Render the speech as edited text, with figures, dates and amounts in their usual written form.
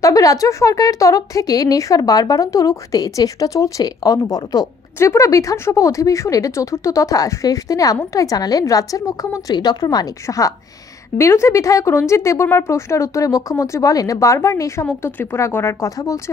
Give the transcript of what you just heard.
তবে রাজ্য সরকারের তরফ থেকে নেশার বাড়বাড়ন্ত রুখতে চেষ্টা চলছে অনবরত। ত্রিপুরা বিধানসভা অধিবেশনের চতুর্থ তথা শেষ দিনে এমনটাই জানালেন রাজ্যের মুখ্যমন্ত্রী ডক্টর মানিক সাহা। বিরোধী বিধায়ক রঞ্জিত দেববর্মার প্রশ্নের উত্তরে মুখ্যমন্ত্রী বলেন, বারবার নেশামুক্ত ত্রিপুরা গড়ার কথা বলছে।